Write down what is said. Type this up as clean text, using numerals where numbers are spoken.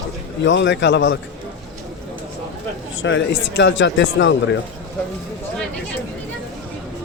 Yoğun ve kalabalık. Şöyle İstiklal Caddesi'ni andırıyor.